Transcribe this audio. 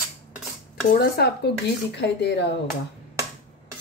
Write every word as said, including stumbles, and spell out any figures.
थोड़ा सा आपको घी दिखाई दे रहा होगा।